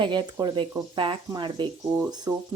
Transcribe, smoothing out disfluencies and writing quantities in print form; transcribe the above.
ಎತ್ಕೊಳ್ಬೇಕು, pack ಮಾಡಬೇಕು, soap.